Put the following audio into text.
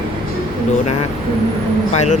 ดูนะฮะ ป้ายรถ